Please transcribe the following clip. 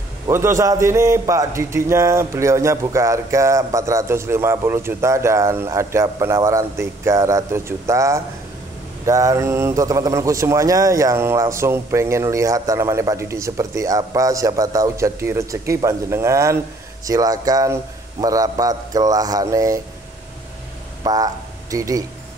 Untuk saat ini Pak Didinya beliaunya buka harga 450 juta dan ada penawaran 300 juta. Dan untuk teman-temanku semuanya yang langsung pengen lihat tanamannya Pak Didi seperti apa, siapa tahu jadi rezeki panjenengan, silakan merapat ke lahane Pak Didi.